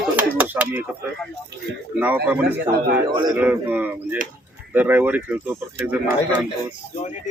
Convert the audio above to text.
35 वर्ष आम्ही एकत्र नावाप्रमाणेच खेळतो सगळं, म्हणजे दर रविवारी खेळतो, प्रत्येकजण नाश्ता आणतो.